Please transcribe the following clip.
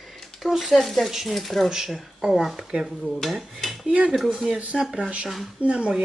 To serdecznie proszę o łapkę w górę, jak również zapraszam na moje